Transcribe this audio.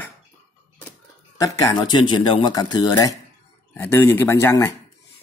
Tất cả nó truyền chuyển động và các thứ ở đây. Đấy, từ những cái bánh răng này.